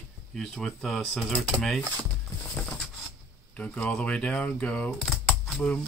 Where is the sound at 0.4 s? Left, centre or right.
Centre.